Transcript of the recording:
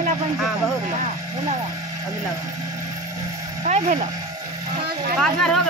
हाँ, हो गेलो। अगला। काय भेलो? 5 बार हो।